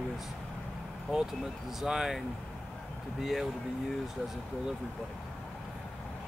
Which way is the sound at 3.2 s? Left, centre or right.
Centre.